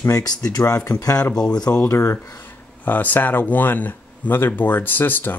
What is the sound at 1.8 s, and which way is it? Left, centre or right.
Speech, left.